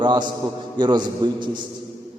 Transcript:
Поразку і розбитість.